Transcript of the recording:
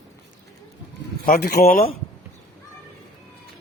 Hadi kovala.